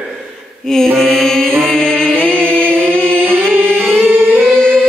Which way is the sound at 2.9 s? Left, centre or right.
Left.